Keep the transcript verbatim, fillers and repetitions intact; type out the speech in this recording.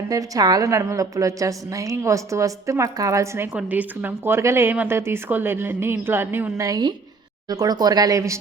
అంటే చాలా నడుము నొప్పులు వచ్చేస్తున్నాయి. ఇంక వస్తూ వస్తూ మాకు కావాల్సినవి కొన్ని తీసుకున్నాం. కూరగాయలు ఏమంతగా తీసుకోలేదులేండి, ఇంట్లో అన్నీ ఉన్నాయి. కూడా కూరగాయలు ఏమి.